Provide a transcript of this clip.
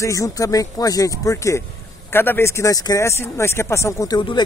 Junto também com a gente, porque cada vez que nós cresce, nós quer passar um conteúdo legal.